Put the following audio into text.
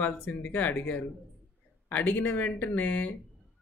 ఇవ్వాల్సిందిగా అడిగారు. అడిగిన వెంటనే.